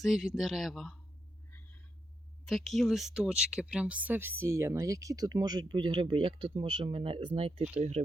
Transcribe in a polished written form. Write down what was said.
Сиві дерева. Такі листочки, прям все всіяно. Які тут можуть бути гриби? Як тут можемо знайти той гриб?